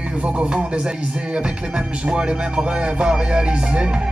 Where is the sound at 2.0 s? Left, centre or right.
Centre.